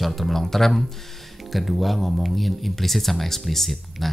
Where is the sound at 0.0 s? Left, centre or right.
Centre.